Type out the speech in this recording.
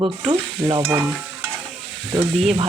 একটু লবণ। তো দিয়ে।